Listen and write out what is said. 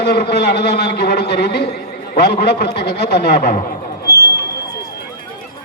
రూపాయల అన్నదానానికి ఇవ్వడం జరిగింది. వారు కూడా ప్రత్యేకంగా ధన్యవాదాలు.